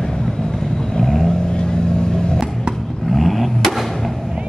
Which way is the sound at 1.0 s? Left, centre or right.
Centre.